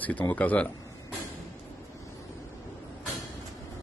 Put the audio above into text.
Que estão no casarão.